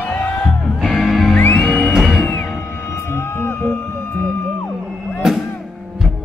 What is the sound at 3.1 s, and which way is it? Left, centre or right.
Music, left.